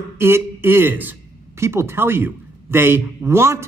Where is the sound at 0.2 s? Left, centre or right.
Right.